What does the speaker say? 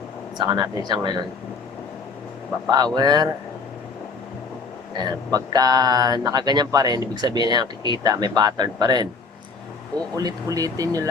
Saka natin siya ngayon pa-power. Ayan. Pagka nakaganyan pa rin, ibig sabihin ayan, kikita, may pattern pa rin. Uulit-ulitin nyo.